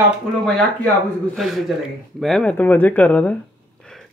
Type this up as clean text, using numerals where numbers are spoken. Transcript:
आप लोग मजाक किया, आप उस गुस्से से चले गए। मैं तो मजे कर रहा था।